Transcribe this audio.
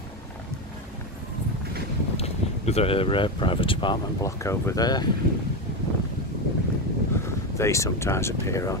Another private apartment block over there. They sometimes appear on